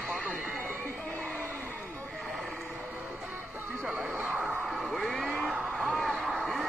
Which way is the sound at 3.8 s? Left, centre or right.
Centre.